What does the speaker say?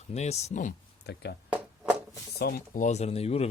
Низ, ну, таке. Сам лазерний уровень.